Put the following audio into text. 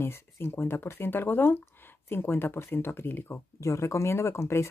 Es 50% algodón, 50% acrílico. Yo os recomiendo que compréis